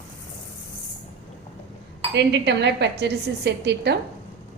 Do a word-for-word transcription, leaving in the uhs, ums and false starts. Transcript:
ரெண்டு டம்ளர் பச்சரிசி சேர்த்திட்டோம்.